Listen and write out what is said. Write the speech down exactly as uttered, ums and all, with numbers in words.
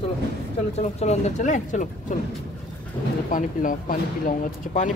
चलो चलो चलो चलो अंदर चले, चलो चलो चलो पानी पिलाओ, पानी पिलाऊंगा तुझे, पानी।